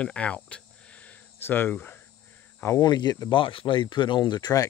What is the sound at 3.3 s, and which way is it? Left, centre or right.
Speech, left.